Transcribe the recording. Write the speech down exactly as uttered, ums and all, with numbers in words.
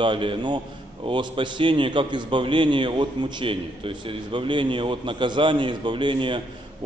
Далее, но о спасении как избавлении от мучений, то есть избавление от наказания, избавление.